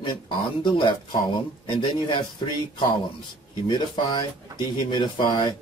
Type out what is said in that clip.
On the left column, and then you have three columns: humidify, dehumidify,